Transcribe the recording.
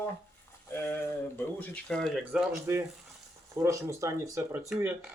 Беушечка, як завжди. В хорошому стані все працює.